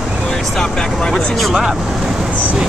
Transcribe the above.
We're gonna stop back at my place. What's in your lap? Let's see.